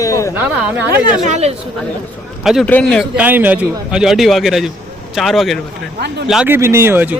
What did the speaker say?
ના ના, અમે હજુ ટ્રેનને ટાઈમ હજુ 2:30 વાગે, હજુ 4 વાગે ટ્રેન લાગી બી નહીં હોય હજુ.